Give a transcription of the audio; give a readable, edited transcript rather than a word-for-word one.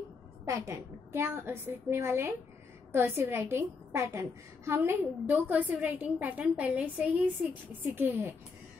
Pattern. क्या सीखने वाले हैं? Cursive writing pattern. हमने दो cursive writing pattern पहले से ही सीखे हैं।